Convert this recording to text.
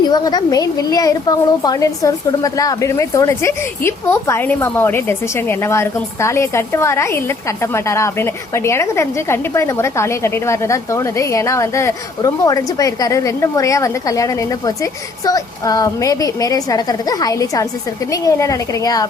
இவங்க தான் மெயின் வில்லியா இருப்பாங்களோ பாண்டியன் ஸ்டோர்ஸ் குடும்பத்துல அப்படின்னு தோணுச்சு. இப்போ பழனி மாமாவோடைய டெசிஷன் என்னவா இருக்கும்? தாலியை கட்டுவாரா இல்ல கட்ட மாட்டாரா அப்படின்னு. பட் எனக்கு தெரிஞ்சு கண்டிப்பா இந்த முறை தாலியை கட்டிடுவாருன்னு தான் தோணுது. ஏன்னா வந்து ரொம்ப உடஞ்சு போயிருக்காரு. 2 முறையா வந்து கல்யாணம் நின்று போச்சு. So maybe marriage நடக்கிறதுக்கு ஹைலி சான்சஸ் இருக்கு. நீங்க என்ன நினைக்கிறீங்க?